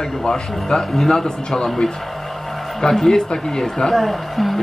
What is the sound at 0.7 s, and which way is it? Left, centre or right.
Speech, centre.